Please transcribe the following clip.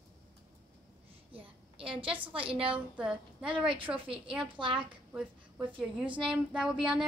Yeah, and just to let you know, the netherite trophy and plaque with your username that will be on there.